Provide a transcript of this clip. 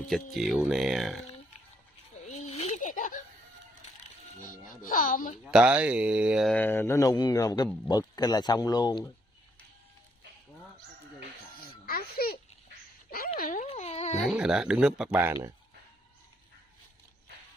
Chết chịu nè. Tới nó nung một cái bực cái là xong luôn. Nắng rồi đó, đứng nước bắt bà nè.